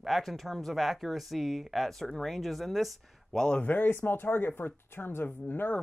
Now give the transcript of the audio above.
act in terms of accuracy at certain ranges, and this, while a very small target for terms of nerf,